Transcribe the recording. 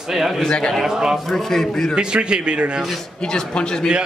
What does that guy do? 3K beater. He's 3K beater now. He just punches me. Yeah.